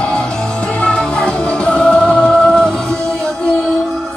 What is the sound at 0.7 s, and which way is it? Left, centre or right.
Music, centre.